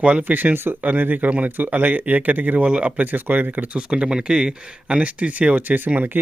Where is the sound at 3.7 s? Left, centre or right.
Centre.